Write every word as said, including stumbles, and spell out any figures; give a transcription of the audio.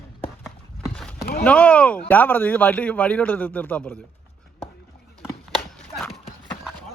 No, ഞാൻ പറഞ്ഞു ഇത് വഴി വഴിയിലോട്ട് നിർ- നിർത്താൻ പറഞ്ഞു.